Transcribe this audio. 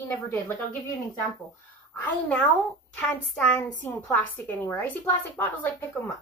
Never did. Like, I'll give you an example. I now can't stand seeing plastic anywhere. I see plastic bottles, I pick them up.